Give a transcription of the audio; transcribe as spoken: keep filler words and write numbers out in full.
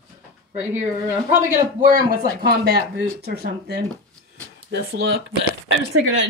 Right here. I'm probably gonna wear them with like combat boots or something. This look, but I just figured I'd